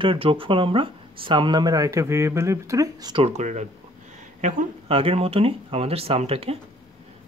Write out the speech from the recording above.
যোগফল আমরা সাম নামের আরেকটা ভেরিয়েবলের ভিতরে স্টোর করে রাখবো। এখন আগের মতনই আমাদের সামটাকে